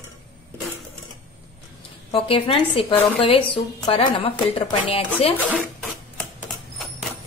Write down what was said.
Okay friends, இப்போ ரொம்பவே சூப்பராக நம்ம ஃபில்டர் பண்ணியாச்சு.